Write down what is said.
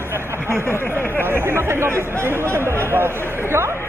Decimos el nombre, decimos el nombre. ¿Yo?